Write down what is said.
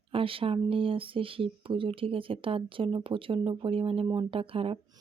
আর সামনেই আসছে শিব পুজো, ঠিক আছে, তার জন্য প্রচণ্ড পরিমাণে মনটা খারাপ।